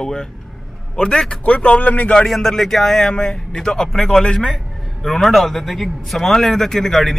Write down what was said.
हुआ है। और देख कोई प्रॉब्लम नहीं, गाड़ी अंदर लेके आए हैं हमें, नहीं तो अपने कॉलेज में रोना डाल देते हैं कि सामान लेने तक के लिए गाड़ी नहीं।